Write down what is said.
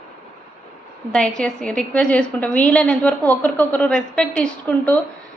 దయచేసి రిక్వెస్ట్ చేసుకుంటూ వీలైనంత వరకు ఒకరికొకరు రెస్పెక్ట్ ఇచ్చుకుంటూ.